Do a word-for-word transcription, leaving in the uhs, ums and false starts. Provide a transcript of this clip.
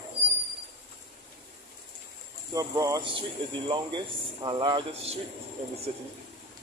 So Broad Street is the longest and largest street in the city.